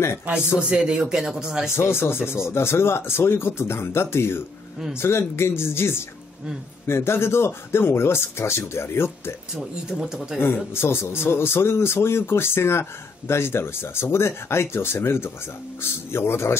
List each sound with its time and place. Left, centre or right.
0.6 s speech: centre
1.8 s speech: left
9.6 s speech: centre
10.4 s speech: left